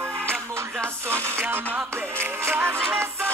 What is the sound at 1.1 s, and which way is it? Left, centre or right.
Music, right.